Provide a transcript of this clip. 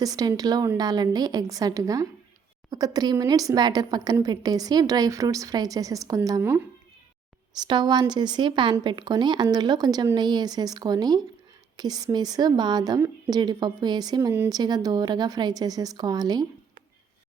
కన్సిస్టెంట్లో ఉండాలండి ఎగ్జాక్ట్గా. ఒక 3 మినిట్స్ బ్యాటర్ పక్కన పెట్టేసి dry fruits fry చేసేసుకుందాము. స్టవ్ ఆన్ చేసి ప్యాన్ పెట్టుకొని అందులో కొంచెం నెయ్యి వేసేసుకొని కిస్మిస్, బాదం, జీడిపప్పు వేసి మంచిగా దోరగా ఫ్రై చేసేసుకోవాలి.